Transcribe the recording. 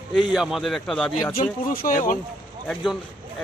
এই আমাদের একটা দাবি আছে। এবং একজন।